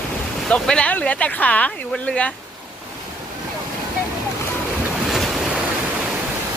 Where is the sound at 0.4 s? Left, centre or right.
Centre.